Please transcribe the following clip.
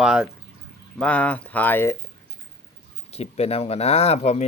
ว่ามาถ่ายคลิปไปนำกันนะ พอมี